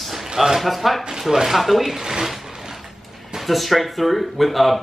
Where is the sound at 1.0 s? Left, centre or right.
Centre.